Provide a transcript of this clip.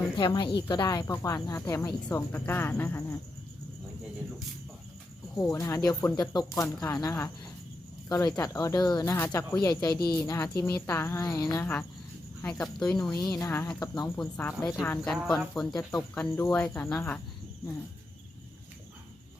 แถมให้อีกก็ได้พ่อควานนะคะแถมให้อีกสองตะกร้านะคะนะ เหมือนใจเย็นลูก โอ้โหนะคะ เดี๋ยวฝนจะตกก่อนค่ะนะคะ ก็เลยจัดออเดอร์นะคะ จากผู้ใหญ่ใจดีนะคะ ที่เมตตาให้นะคะ ให้กับตุ้ยนุ้ยนะคะ ให้กับน้องพูนทรัพย์ได้ทานกันก่อนฝนจะตกกันด้วยค่ะนะคะนะ